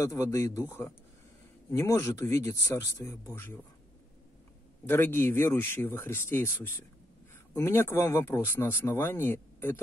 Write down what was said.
От воды и духа, не может увидеть Царствие Божьего. Дорогие верующие во Христе Иисусе, у меня к вам вопрос на основании этого.